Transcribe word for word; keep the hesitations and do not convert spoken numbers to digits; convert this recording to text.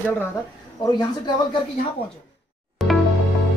जल रहा था और यहाँ से ट्रैवल करके यहाँ पहुँचे।